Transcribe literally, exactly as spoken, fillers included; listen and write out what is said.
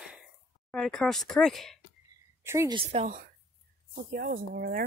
Right across the creek. Tree just fell. Lucky I wasn't over there.